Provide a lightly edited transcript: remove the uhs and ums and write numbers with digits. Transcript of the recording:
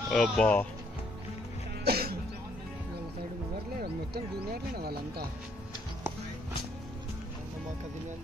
అబ్బా. వాళ్ళ సైడ్ ఎవరు లేరు, మొత్తం జూనియర్లేనా వాళ్ళంతా.